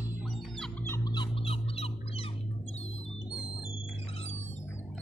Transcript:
(no speech)